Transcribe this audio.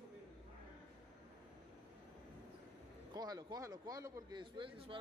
Cójalo, cójalo, cójalo porque después es para...